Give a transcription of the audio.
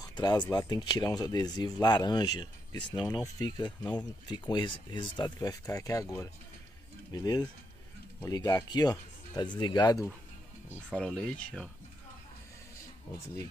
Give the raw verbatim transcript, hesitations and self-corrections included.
Por trás lá tem que tirar uns adesivos laranja, porque senão não fica, não fica com esse resultado que vai ficar aqui agora. Beleza? Vou ligar aqui, ó. Tá desligado o farolete, ó. Vou desligar.